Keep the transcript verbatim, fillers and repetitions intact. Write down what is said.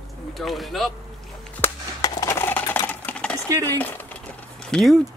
We throwing it up. Just kidding. You.